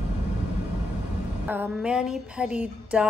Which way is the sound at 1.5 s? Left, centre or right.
Centre.